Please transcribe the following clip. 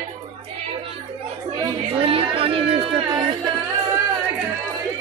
बोलिए, पानी वेस्ट होता है।